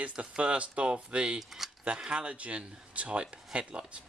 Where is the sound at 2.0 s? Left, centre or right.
Right.